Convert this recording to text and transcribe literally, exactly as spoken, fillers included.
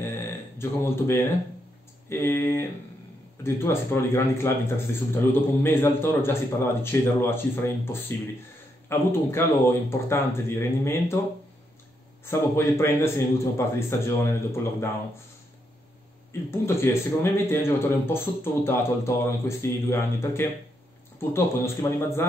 Eh, giocò molto bene e addirittura si parlò di grandi club interessati subito a lui. Dopo un mese al Toro già si parlava di cederlo a cifre impossibili. Ha avuto un calo importante di rendimento, salvo poi riprendersi nell'ultima parte di stagione dopo il lockdown. Il punto è che secondo me Meïté è un giocatore un po' sottovalutato al Toro in questi due anni, perché purtroppo nello schema di Mazzarri